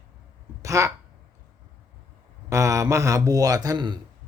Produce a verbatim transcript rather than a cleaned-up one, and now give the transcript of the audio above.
พระ มหาบัวท่าน